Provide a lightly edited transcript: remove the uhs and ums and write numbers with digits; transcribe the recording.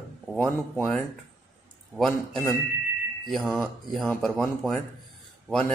1.1 mm, यहाँ पर 1.1।